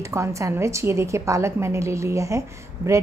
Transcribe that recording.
Corn sandwich. ये देखिए पालक मैंने ले लिया है, ब्रेड।